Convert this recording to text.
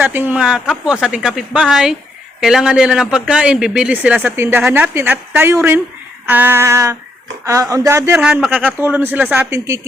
Ating mga kapwa, sa ating kapitbahay. Kailangan nila ng pagkain, bibili sila sa tindahan natin at tayo rin, on the other hand, makakatulong sila sa ating.